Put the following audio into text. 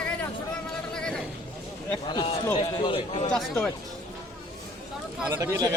একটু slow, just wait.